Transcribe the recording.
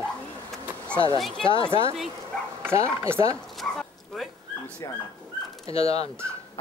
Sara, sta, sta? Sta? E sta? Oi? Luciana. È andato avanti.